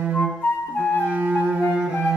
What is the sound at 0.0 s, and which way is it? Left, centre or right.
Flute, right.